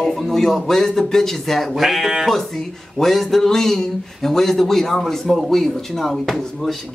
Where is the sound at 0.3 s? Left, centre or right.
Centre.